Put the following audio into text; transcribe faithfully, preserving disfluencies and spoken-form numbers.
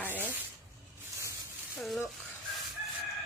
Look.